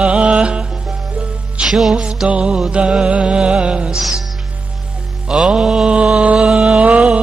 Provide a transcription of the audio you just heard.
چه افتاده است.